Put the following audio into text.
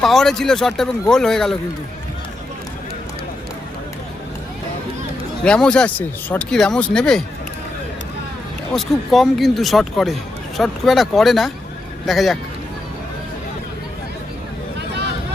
পাওয়ারে ছিল শটটা এবং গোল হয়ে গেল কিন্তু। র্যামোস আসছে, শট কি র্যামোস নেবে? র্যামোস খুব কম কিন্তু শট করে, শট খুব একটা করে না, দেখা যাক।